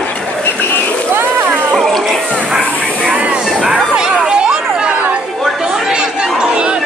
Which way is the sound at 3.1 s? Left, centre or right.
Right.